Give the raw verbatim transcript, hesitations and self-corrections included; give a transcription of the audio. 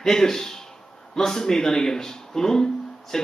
Nedir? Nasıl meydana gelir? Bunun